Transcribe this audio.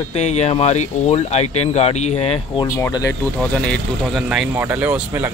सकते हैं ये हमारी ओल्ड i10 गाड़ी है, ओल्ड मॉडल है, 2008 2009 मॉडल है और उसमें लगा।